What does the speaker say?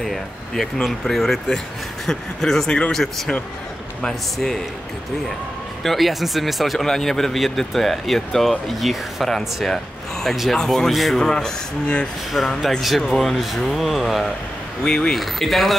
Je. Jak non-priority. Tady zase někdo ušetřil. Marseille, kde to je? No, já jsem si myslel, že on ani nebude vidět, kde to je. Je to jih Francie. Takže bonjour. A on je vlastně Francouz. Takže bonjour. Oui, oui. I tenhle